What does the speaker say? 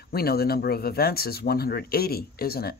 We know the number of events is 180, isn't it?